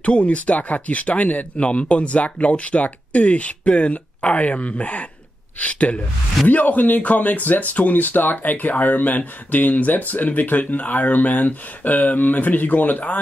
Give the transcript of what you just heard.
Tony Stark hat die Steine entnommen und sagt lautstark: Ich bin Iron Man. Stille. Wie auch in den Comics setzt Tony Stark, aka Iron Man, den selbstentwickelten Iron Man Infinity Gauntlet.